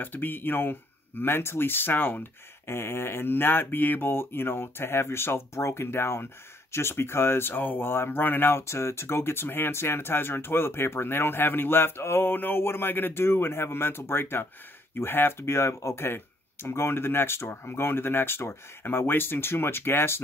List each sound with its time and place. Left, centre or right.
0.0 s speech: left
8.6 s speech: left